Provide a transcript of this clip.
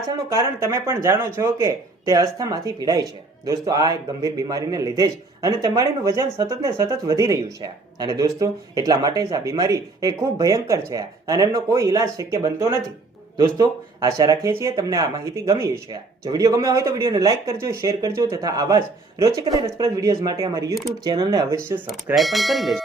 પાછળનું કારણ તમે પણ જાણો છો કે તે અસ્થમાથી પીડાય છે. દોસ્તો, આ એક ગંભીર બીમારીને લીધે જ અનંત અંબાણીનું વજન સતત ને સતત વધી રહ્યું છે અને દોસ્તો, એટલા માટે જ આ બીમારી એ ખૂબ ભયંકર છે અને એમનો કોઈ ઈલાજ શક્ય બનતો નથી. દોસ્તો, આશા રાખીએ છીએ તમને આ માહિતી ગમી હશે. જો વિડીયો ગમ્યો હોય તો વિડીયોને લાઈક કરજો, શેર કરજો તથા આવા જ રોચક અને રસપ્રદ વિડીયોઝ માટે અમારી યુટ્યુબ ચેનલને અવશ્ય સબસ્ક્રાઇબ પણ કરી લેજો.